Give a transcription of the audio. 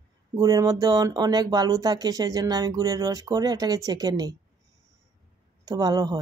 গুড়ের মধ্যে অনেক বালু থাকে, সেই জন্য আমি গুড়ের রস করে এটাকে ছেঁকে নিই, তো ভালো হয়।